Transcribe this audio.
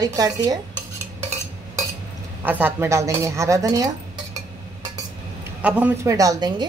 काट दिया और साथ में डाल देंगे हरा धनिया। अब हम इसमें डाल देंगे।